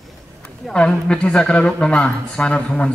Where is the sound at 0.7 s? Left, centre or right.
Centre.